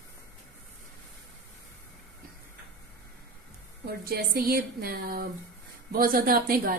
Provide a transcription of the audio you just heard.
और जैसे ये बहुत ज़्यादा आपने गाढ़ा।